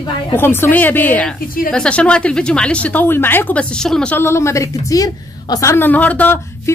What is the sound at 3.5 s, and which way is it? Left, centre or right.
Speech, centre.